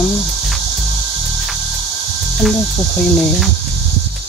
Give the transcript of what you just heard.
한 번씩 보이네요.